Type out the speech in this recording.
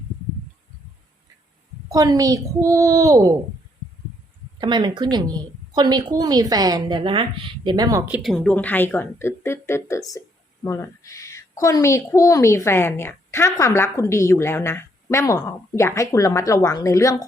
คนมีคู่ ทำไมมันขึ้นอย่างนี้ คนมีคู่มีแฟนเดี๋ยวนะ เดี๋ยวแม่หมอคิดถึงดวงไทยก่อนตึ๊ดตึ๊ดตึ๊ดตึ๊ดมรณะ คนมีคู่มีแฟนเนี่ย ถ้าความรักคุณดีอยู่แล้วนะ แม่หมออยากให้คุณระมัดระวังในเรื่อง